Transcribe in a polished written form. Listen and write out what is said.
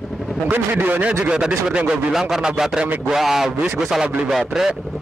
Mungkin videonya juga tadi seperti yang gue bilang, karena baterai mic gue habis, gue salah beli baterai.